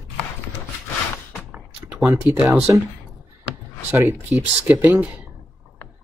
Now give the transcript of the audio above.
20,000. Sorry, it keeps skipping.